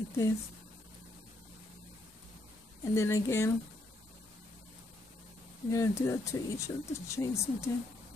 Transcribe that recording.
Like this. And then again, you're going to do that to each of the chains we did.